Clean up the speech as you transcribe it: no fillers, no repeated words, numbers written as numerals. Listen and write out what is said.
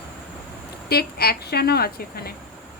Take অ্যাকশানও আছে এখানে।